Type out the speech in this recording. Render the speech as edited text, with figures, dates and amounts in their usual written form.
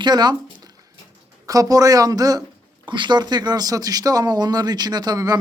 Kelam, kapora yandı. Kuşlar tekrar satışta ama onların içine tabii ben